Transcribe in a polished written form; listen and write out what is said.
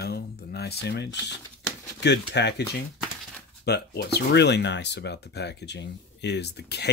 The nice image, good packaging. But what's really nice about the packaging is the case.